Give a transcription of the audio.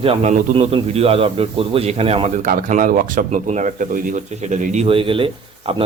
আমরা নতুন নতুন ভিডিও আরও আপলোড করব, যেখানে আমাদের কারখানার ওয়ার্কশপ নতুন আর একটা তৈরি হচ্ছে, সেটা রেডি হয়ে গেলে আপনার।